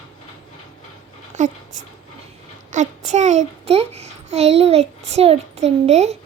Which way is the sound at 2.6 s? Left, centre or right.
Right.